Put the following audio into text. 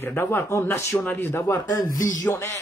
D'avoir un nationaliste, d'avoir un visionnaire.